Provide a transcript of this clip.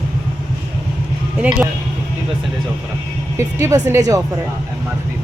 പിന്നെ 50% ഓഫറാണ്. 50% offer. MRP.